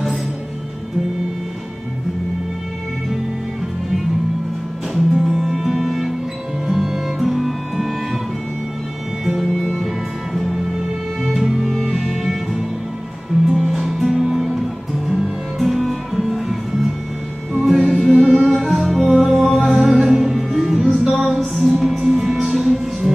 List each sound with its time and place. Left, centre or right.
4.9 s music: centre
9.4 s music: centre
13.5 s music: centre; by 15.3 s right
15.6 s music: centre